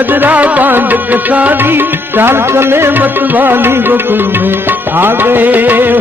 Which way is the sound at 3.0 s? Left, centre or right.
Right.